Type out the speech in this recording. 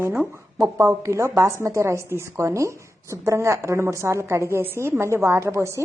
నేను 3/4 kilo basmati rice తీసుకొని శుభ్రంగా 2-3 సార్లు కడిగేసి మళ్ళీ వాటర్ పోసి.